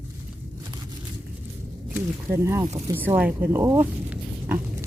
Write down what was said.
ที่เพิ่นเฮาก็ไปซอยเพิ่นโอ้ อะ